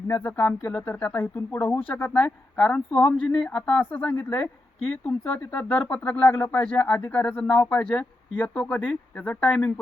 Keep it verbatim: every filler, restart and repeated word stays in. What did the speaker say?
काम केलं, तर ते आता इथून पुढे होऊ शकत नाही. कारण सोहमजींनी आता असं सांगितलंय की तुमचं तिथं दरपत्रक लागलं पाहिजे, अधिकाऱ्याचं नाव पाहिजे, येतो कधी, त्याचं टायमिंग.